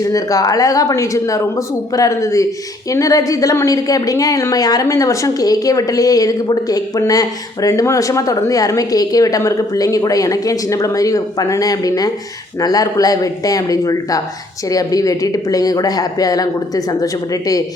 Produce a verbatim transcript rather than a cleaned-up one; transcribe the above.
வச்சிருந்திருக்கா. அழகாக பண்ணி வச்சுருந்தா, ரொம்ப சூப்பராக இருந்தது. என்ன ராஜி இதெல்லாம் பண்ணியிருக்க அப்படிங்க. நம்ம யாருமே இந்த வருஷம் கேக்கே வெட்டலையே, எதுக்கு போட்டு கேக் பண்ண? ஒரு ரெண்டு மூணு வருஷமாக தொடர்ந்து யாருமே கேக்கே வெட்டாமல் இருக்க பிள்ளைங்க கூட எனக்கு ஏன் சின்ன பிள்ளை மாதிரி பண்ணினேன் அப்படின்னு. நல்லா இருக்கும்ல வெட்டேன் அப்படின்னு சொல்லிட்டா. சரி அப்படியே வெட்டிட்டு பிள்ளைங்க கூட ஹாப்பியாக அதெல்லாம் கொடுத்து சந்தோஷப்பட்டுட்டு.